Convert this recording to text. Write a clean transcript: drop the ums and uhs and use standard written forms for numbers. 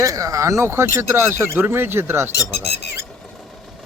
अनोखं चित्र असं, दुर्मिळ चित्र असतं बघा.